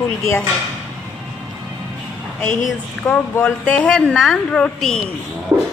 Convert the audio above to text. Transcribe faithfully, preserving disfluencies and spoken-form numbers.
फूल गया है। यही इसको बोलते हैं नान रोटी।